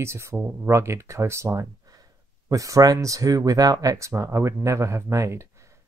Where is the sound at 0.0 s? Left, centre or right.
Right.